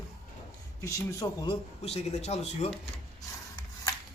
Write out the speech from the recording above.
Fişimiz sokulu. Bu şekilde çalışıyor.